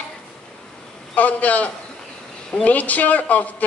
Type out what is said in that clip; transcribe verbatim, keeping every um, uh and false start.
On the nature of the